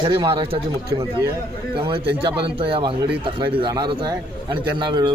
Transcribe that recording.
खरे महाराष्ट्राचे मुख्यमंत्री आहे, त्यामुळे त्यांच्यापर्यंत या भानगडी तक्रारी जाणारच आहे आणि त्यांना वेळोवेळी.